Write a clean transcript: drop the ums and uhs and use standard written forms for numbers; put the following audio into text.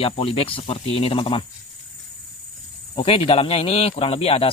Polybag seperti ini teman-teman. Oke, di dalamnya ini kurang lebih ada